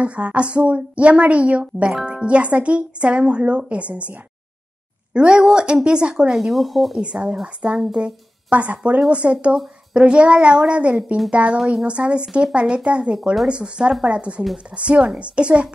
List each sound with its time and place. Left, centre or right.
0.0 s speech: right
5.1 s a woman's voice: centre
7.0 s a woman's voice: centre